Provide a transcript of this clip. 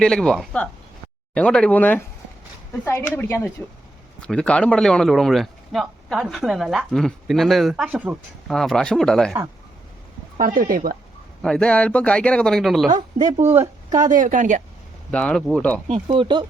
വീഡിയോയിലേക്ക് പോവാം. എങ്ങോട്ടാടി പോകുന്നേ? ഒരു സൈഡിൽ നിന്ന് പിടിക്കാന്ന് വെച്ചു. ഇത് കാടും പടലുമാണല്ലോ ഇവിടെ മുഴുവൻ. നോ, കാട് പറഞ്ഞതല്ല. പിന്നെന്താ ഇത്? Passion fruit. ആ, പ്രാഷൻ ഫ്രൂട്ടാ അല്ലേ? ആ, പറത്തി വിട്ടേക്കുവാ. ആ, ഇത് അല്പം കായ്ക്കാനൊക്കെ തുടങ്ങിയിട്ടുണ്ടല്ലോ. ഇതേ പൂവ് കാതേ കാണിക്കാം. ഇതാണ് പൂ കേട്ടോ. പൂ ഇട്ടു.